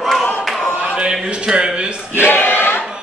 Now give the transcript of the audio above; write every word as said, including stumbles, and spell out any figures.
My name is Travis. Yeah.